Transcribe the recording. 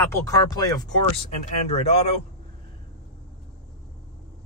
Apple CarPlay, of course, and Android Auto.